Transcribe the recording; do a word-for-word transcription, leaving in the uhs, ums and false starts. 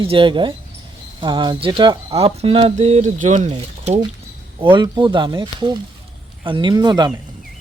জায়গায়, যেটা আপনাদের জন্যে খুব অল্প দামে, খুব নিম্ন দামে।